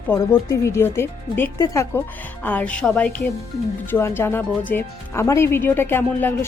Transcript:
পরবর্তী ভিডিওতে। দেখতে থাকো। আর সবাইকে জানাবো যে আমার এই ভিডিওটা কেমন লাগলো।